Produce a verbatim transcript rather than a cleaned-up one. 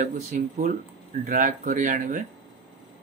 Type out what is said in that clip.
ଏଟାକୁ simple drag କରି ଆଣିବେ।